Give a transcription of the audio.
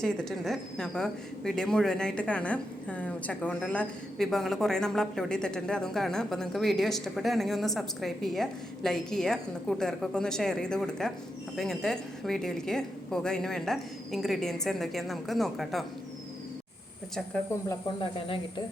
ചെയ്തിട്ടുണ്ട്. അപ്പോൾ വീഡിയോ മുഴുവനായിട്ട് കാണുക. ചക്ക കൊണ്ടുള്ള വിഭവങ്ങൾ കുറേ നമ്മൾ അപ്ലോഡ് ചെയ്തിട്ടുണ്ട്, അതും കാണുക. അപ്പോൾ നിങ്ങൾക്ക് വീഡിയോ ഇഷ്ടപ്പെടുകയാണെങ്കിൽ ഒന്ന് സബ്സ്ക്രൈബ് ചെയ്യുക, ലൈക്ക് ചെയ്യുക, ഒന്ന് കൂട്ടുകാർക്കൊക്കെ ഒന്ന് ഷെയർ ചെയ്ത് കൊടുക്കുക. അപ്പോൾ ഇങ്ങനത്തെ വീഡിയോയിലേക്ക് പോകുക. അതിന് വേണ്ട ഇൻഗ്രീഡിയൻസ് എന്തൊക്കെയാണെന്ന് നമുക്ക് നോക്കാം കേട്ടോ. അപ്പോൾ ചക്ക കുമ്പിളപ്പം ഉണ്ടാക്കാനായിട്ട്.